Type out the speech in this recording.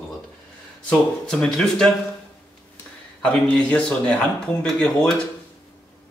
Wird. So, zum Entlüften habe ich mir hier so eine Handpumpe geholt.